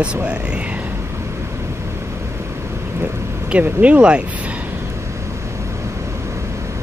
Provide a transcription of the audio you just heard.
This way. Give it new life.